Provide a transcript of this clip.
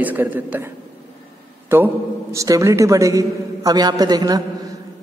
कर देता है, तो स्टेबिलिटी बढ़ेगी। अब यहाँ पे देखना।